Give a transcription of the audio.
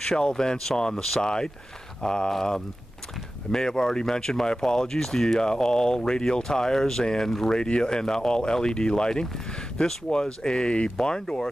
Shell vents on the side. I may have already mentioned, my apologies, the all radial tires and all LED lighting. This was a Barndoor.